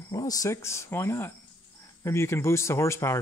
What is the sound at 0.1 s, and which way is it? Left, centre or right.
Speech, centre.